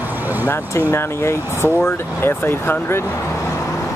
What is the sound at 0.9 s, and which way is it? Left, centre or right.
Speech, left.